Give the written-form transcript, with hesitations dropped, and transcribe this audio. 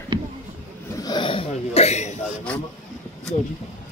Moja životinja je dalje mama. Dođi.